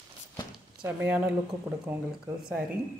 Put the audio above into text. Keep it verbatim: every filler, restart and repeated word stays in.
செம்மையான லுக்கு கொடுக்கும் உங்களுக்கு சாரீ.